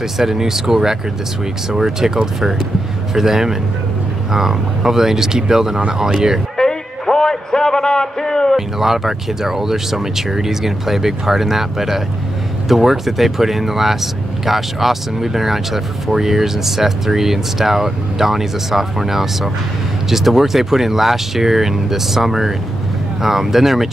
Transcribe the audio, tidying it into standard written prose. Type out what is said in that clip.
They set a new school record this week, so we're tickled for them, and hopefully they can just keep building on it all year. 8.7 on 2. I mean, a lot of our kids are older, so maturity is going to play a big part in that, but the work that they put in the last, gosh, Austin, we've been around each other for 4 years, and Seth 3, and Stout, and Donnie's a sophomore now, so just the work they put in last year and this summer, and then their